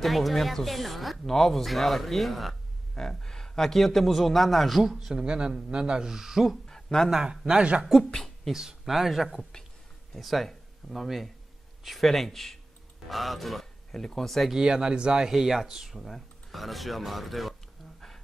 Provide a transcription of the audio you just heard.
Tem movimentos novos nela aqui. É. Aqui temos o Nanaju, se não me engano, Nanaju, Najakup, isso, Najakup. É isso aí, nome diferente. Ele consegue analisar Reiatsu, né?